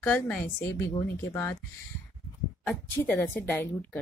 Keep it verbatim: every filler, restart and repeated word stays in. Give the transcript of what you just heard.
कल मैं इसे भिगोने के बाद अच्छी तरह से डाइल्यूट कर।